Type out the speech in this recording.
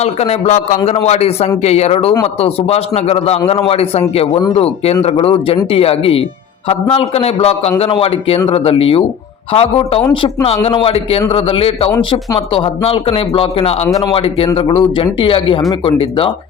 14ನೇ block anganwadi ಸಂಖ್ಯೆ 2 ಮತ್ತು ಸುಭಾಷ್ ನಗರದ ಅಂಗನವಾಡಿ ಸಂಖ್ಯೆ 1 ಕೇಂದ್ರಗಳು ಜಂಟಿಯಾಗಿ 14ನೇ ಬ್ಲಾಕ್ ಅಂಗನವಾಡಿ ಕೇಂದ್ರದಲ್ಲಿಯೂ ಹಾಗೂ ಟೌನ್ಶಿಪ್ನ ಅಂಗನವಾಡಿ ಕೇಂದ್ರದಲ್ಲಿ ಟೌನ್ಶಿಪ್ ಮತ್ತು 14ನೇ ಬ್ಲಾಕಿನ ಅಂಗನವಾಡಿ ಕೇಂದ್ರಗಳು ಜಂಟಿಯಾಗಿ ಹಮ್ಮಿಕೊಂಡಿದ್ದ.